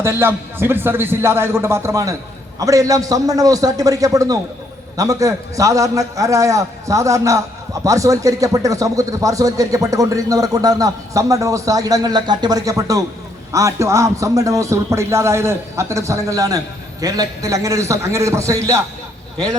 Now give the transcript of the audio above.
അതെല്ലാം civil service ഇല്ലാതായത് കൊണ്ട് മാത്രമാണ്. അവിടെയെല്ലാം സംവരണ വ്യവസ്ഥ അട്ടിമറിക്കപ്പെടുന്നു. നമുക്ക് സാധാരണക്കാരായ, സാധാരണ പാർശ്വവൽക്കരിക്കപ്പെട്ട സമൂഹത്തിൽ പാർശ്വവൽക്കരിക്കപ്പെട്ടുകൊണ്ടിരുന്നവർക്കുണ്ടായിരുന്ന സംവരണ വ്യവസ്ഥ ഇടങ്ങളിലൊക്കെ അട്ടിമറിക്കപ്പെട്ടു. ആ സംവരണ വ്യവസ്ഥ ഉൾപ്പെടെ ഇല്ലാതായത് അത്തരം സ്ഥലങ്ങളിലാണ്. കേരളത്തിൽ അങ്ങനെ ഒരു പ്രശ്നമില്ല. കേരള.